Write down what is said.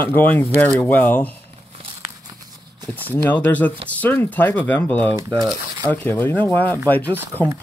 Not going very well. It's, you know, there's a certain type of envelope that, okay, well, you know what? By just